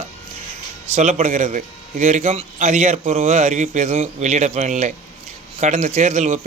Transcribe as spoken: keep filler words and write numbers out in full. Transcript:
சொல்லப்படுகிறது. இது வரைக்கும் அதிகாரப்பூர்வ அறிவிப்பு எதுவும் வெளியிடப்படவில்லை. கடந்த தேர்தல்.